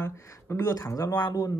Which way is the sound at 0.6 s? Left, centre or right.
Left.